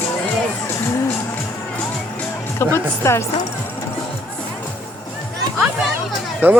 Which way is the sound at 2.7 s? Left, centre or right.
Left.